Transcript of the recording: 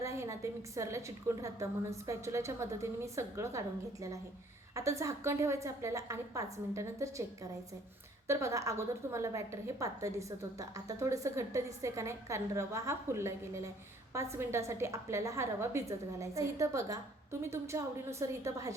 आहे ना ते मिक्सरला चिटकून राहतं, म्हणून स्पॅच्युलाच्या मदतीने मी सगळं काढून घेतलेलं आहे. आता झाकण ठेवायचं आपल्याला आणि 5 मिनिटानंतर चेक करायचं आहे. तर बघा, अगोदर तुम्हाला बॅटर हे पातळ दिसत होतं, आता थोडंसं घट्ट दिसतंय का नाही, कारण रवा हा फुलला गेलेला आहे. 5 मिनिटासाठी आपल्याला हा रवा भिजत घालायचा. इथं बघा, तुम्ही तुमच्या आवडीनुसार इथं भाज्या.